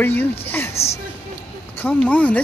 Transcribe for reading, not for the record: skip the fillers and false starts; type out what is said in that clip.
You? Yes. Come on.